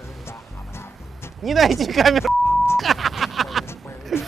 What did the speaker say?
Не дайте камеру.